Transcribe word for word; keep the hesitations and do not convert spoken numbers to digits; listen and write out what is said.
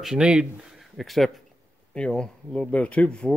You need, except, you know, a little bit of two by four.